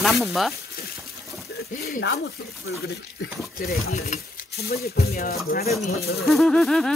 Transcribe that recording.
나무 뭐? 나무 숯불 그래. 그래, 한 번씩 보면 발음이.